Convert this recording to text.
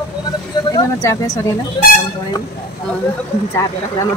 ଏବେ ଆମର ଚା ପିଆ ସରିଗଲା, ଆମେ ପଳେଇବୁ। ଚା ପିଇବା ପୁରା।